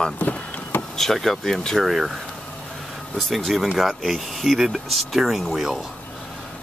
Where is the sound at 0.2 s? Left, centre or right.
Left.